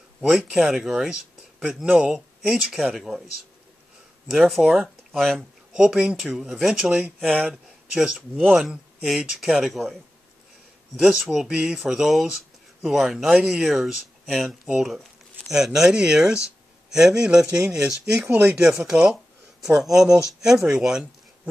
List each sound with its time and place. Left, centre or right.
0.2 s speech: centre
4.3 s speech: centre
5.9 s speech: centre
8.5 s speech: centre
11.0 s speech: centre